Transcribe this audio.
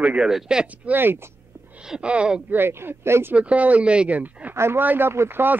Get it. That's great. Oh, great. Thanks for calling, Megan. I'm lined up with calls.